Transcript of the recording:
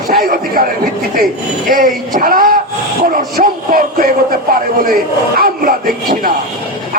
সেই অধিকারের ভিত্তিতে। এই ছাড়া কোন সম্পর্ক এগোতে পারে বলে আমরা দেখছি না।